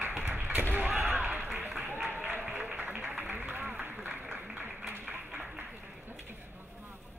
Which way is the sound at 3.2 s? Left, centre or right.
Right.